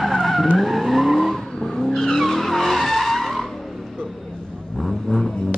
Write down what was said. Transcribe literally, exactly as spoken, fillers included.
(no speech)